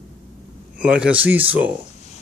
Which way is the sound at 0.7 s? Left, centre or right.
Centre.